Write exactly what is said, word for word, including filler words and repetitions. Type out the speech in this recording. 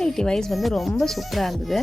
Quality wise வந்து ரொம்ப சூப்பராக இருந்தது.